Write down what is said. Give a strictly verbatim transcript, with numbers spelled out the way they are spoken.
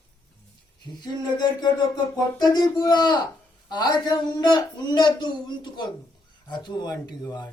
శిష్యుని దగ్గరికి ఒక కొత్తది కూడా ఆశ ఉండ ఉండద్దు, ఉంచుకోద్దు. అటువంటి వాడు.